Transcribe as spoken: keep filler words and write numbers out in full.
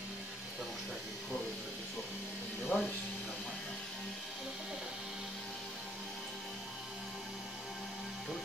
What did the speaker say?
Потому что они кровью традиционно подливались, нормально. Ну, это да.